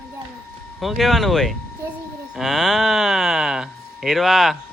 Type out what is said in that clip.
શું કહેવાનું હોય? હા, હીરવા.